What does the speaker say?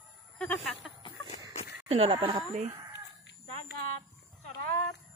Wala pa naka-play. Dagat. Sarap.